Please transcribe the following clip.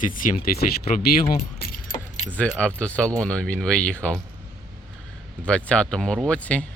7 тисяч пробігу. З автосалону він виїхав у 2020 році.